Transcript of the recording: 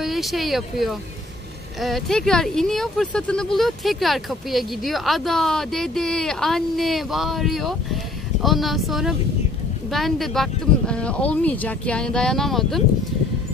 Böyle şey yapıyor. Tekrar iniyor, fırsatını buluyor, tekrar kapıya gidiyor. Ada, dede, anne bağırıyor. Ondan sonra ben de baktım olmayacak yani, dayanamadım.